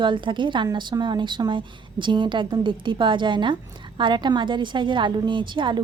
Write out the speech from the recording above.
জল থাকে, রান্নার সময় অনেক সময় ঝিঙেটা একদম দেখতেই পাওয়া যায় না। আর একটা মাঝারি সাইজের আলু নিয়েছি। আলু।